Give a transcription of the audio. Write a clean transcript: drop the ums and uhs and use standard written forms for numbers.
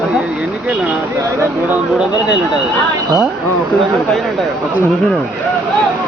ఎన్ని కేలు? 300 కేలు ఉంటుంది. ఆ? 300 పైన ఉంటుంది. చనిపోయినాడు.